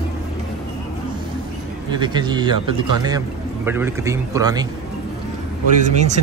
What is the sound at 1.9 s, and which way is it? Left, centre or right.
A man's voice, centre.